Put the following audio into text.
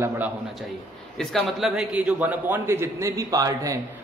बड़ा होना चाहिए। इसका मतलब है कि जो 1 अपॉन के जितने भी पार्ट हैं।